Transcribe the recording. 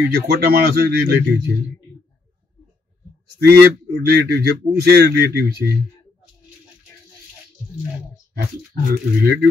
છે, ખોટા માણસો રિલેટિવ છે, સ્ત્રી એ રિલેટિવ છે, પુરુષ એ રિલેટિવ છે. રિલેટિવ.